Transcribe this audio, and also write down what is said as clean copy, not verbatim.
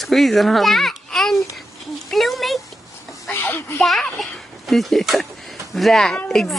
Squeeze it on. That and blue make that. Yeah. That.